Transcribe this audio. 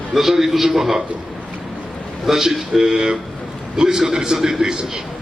На жаль, їх дуже багато. Значить, близько 30 тисяч.